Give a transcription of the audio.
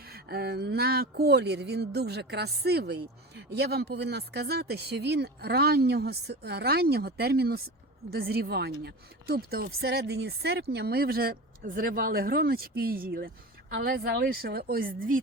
На колір він дуже красивий. Я вам повинна сказати, що він раннього терміну дозрівання. Тобто всередині серпня ми вже зривали гроночки і їли. Але залишили ось дві.